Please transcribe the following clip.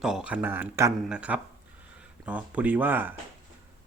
ต่อขนานกันนะครับ เนาะพอดีว่า